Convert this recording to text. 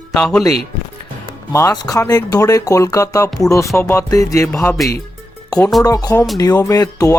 তাহলে মাসখানেক ধরে কলকাতা পুরসভাতে যেভাবে কোনো রকম নিয়মের তোয়াক্কা।